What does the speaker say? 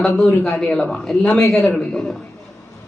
നടന്ന ഒരു കാലയളവാണ് എല്ലാ മേഖലകളിലും.